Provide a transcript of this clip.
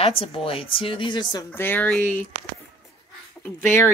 That's a boy, too. These are some very, very